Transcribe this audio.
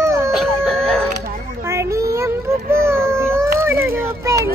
പണിയമ്പു പോലൊരു പെണ്ണ്.